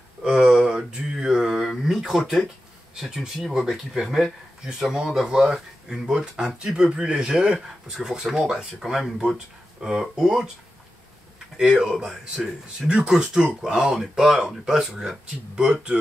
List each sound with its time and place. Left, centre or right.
0.2 s a sound: centre
1.9 s a man's voice: centre
11.5 s speech: centre
12.1 s a man's voice: centre
12.8 s speech: centre